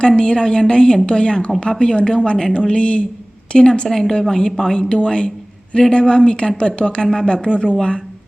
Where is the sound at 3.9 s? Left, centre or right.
Centre.